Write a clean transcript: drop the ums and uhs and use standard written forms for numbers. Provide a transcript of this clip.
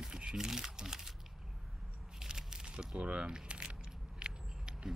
Печенюшка, которая.